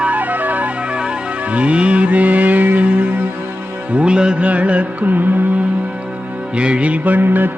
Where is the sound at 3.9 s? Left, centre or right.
Centre; by 5.3 s right.